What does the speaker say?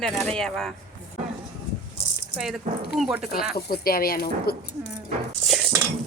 நிறையாவா? இப்போ இதுக்கு உப்பும் போட்டுக்கலாம். உப்பு, தேவையான உப்பு.